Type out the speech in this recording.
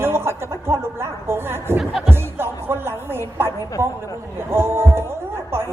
นึกว่าเขาจะมาชอบรูปร่างกูไง นี่สองคนหลังไม่เห็นปัดเห็นป้องเลยพวกมึงเนี่ย โอ้ยปล่อย